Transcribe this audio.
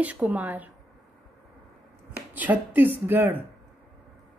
Kumar. Chhattisgarh.